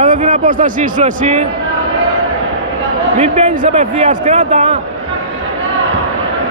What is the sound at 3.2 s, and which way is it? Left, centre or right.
Speech, centre.